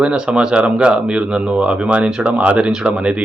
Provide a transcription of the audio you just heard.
సమాచారంగా మీరు నన్ను అభిమానించడం, ఆదరించడం అనేది.